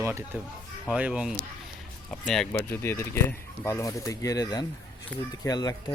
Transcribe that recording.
মাটিতে হয় এবং আপনি একবার যদি এদেরকে ভালো মাটিতে গেড়ে দেন, শুধু খেয়াল রাখতে।